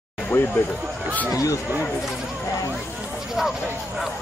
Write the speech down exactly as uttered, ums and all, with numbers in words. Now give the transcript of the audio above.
Way bigger. Yeah, you was way bigger than that.